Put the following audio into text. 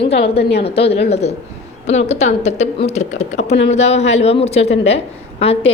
Colour തന്നെയാണ് കേട്ടോ ഇതിലുള്ളത്. അപ്പോൾ നമുക്ക് തണുത്തിട്ട് മുറിച്ചെടുക്കാം. അപ്പോൾ നമ്മളിത് ഹൽവ മുറിച്ചെടുത്തിട്ടുണ്ട്. ആ.